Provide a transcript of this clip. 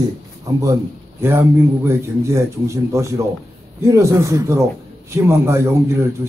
한번 대한민국의 경제 중심 도시로 일어설 수 있도록 희망과 용기를 주시.